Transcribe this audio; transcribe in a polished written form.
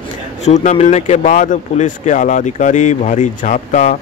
सूचना मिलने के बाद पुलिस के आला अधिकारी भारी जाब्ता।